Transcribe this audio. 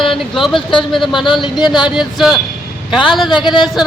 Global stage మీద మన వాళ్ళు ఇండియన్ ఆడియన్స్ కాళ్ళ దగ్గరేస్తారు.